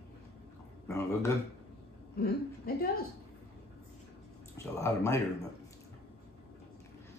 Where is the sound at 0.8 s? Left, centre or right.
Centre.